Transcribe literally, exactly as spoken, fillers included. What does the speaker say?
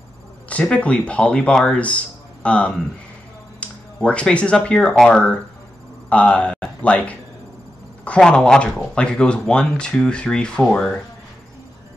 Typically, Polybar's um, workspaces up here are uh, like chronological. Like it goes one, two, three, four.